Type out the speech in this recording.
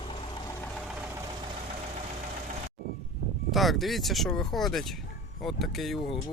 Так, дивіться, що виходить. От такий угол.